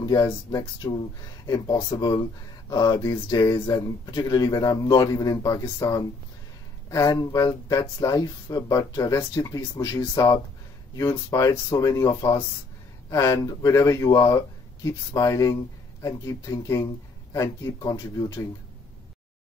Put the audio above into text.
India is next to impossible these days, and particularly when I'm not even in Pakistan. And well, that's life. But rest in peace, Mushir Saab. You inspired so many of us, and wherever you are, keep smiling and keep thinking and keep contributing.